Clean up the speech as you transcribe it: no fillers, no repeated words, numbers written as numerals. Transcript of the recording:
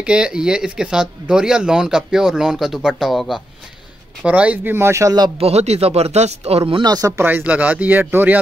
कि ये इसके साथ डोरिया लॉन का, प्योर लॉन का दुपट्टा होगा। प्राइस भी माशाल्लाह बहुत ही ज़बरदस्त और मुनासिब प्राइस लगा दी है। डोरिया।